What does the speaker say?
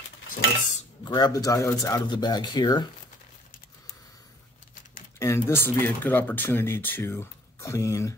So let's grab the diodes out of the bag here. And this would be a good opportunity to clean